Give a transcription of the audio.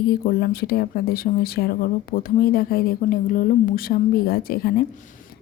কী করলাম সেটাই আপনাদের সঙ্গে শেয়ার করব। প্রথমেই দেখাই, দেখুন এগুলো হলো মুসাম্বি গাছ। এখানে।